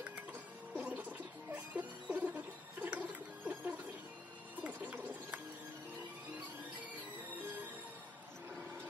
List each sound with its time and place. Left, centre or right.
0.3 s music: centre